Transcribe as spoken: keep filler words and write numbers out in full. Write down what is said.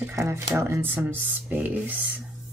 To kind of fill in some space.